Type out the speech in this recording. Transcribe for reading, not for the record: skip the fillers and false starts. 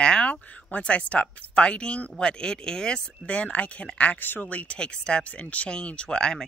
Now, once I stop fighting what it is, then I can actually take steps and change what I'm